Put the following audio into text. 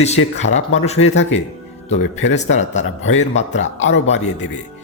সে খারাপ মানুষ হয়ে থাকে তবে ফেরেশতারা তারা ভয়ের মাত্রা আরও বাড়িয়ে দেবে।